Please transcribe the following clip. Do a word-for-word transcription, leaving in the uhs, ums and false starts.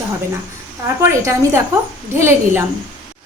হবে না। তারপর এটা আমি দেখো ঢেলে নিলাম।